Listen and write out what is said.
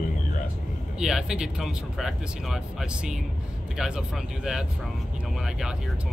What you're asking them to do? Yeah, I think it comes from practice. You know, I've seen the guys up front do that from, you know, when I got here.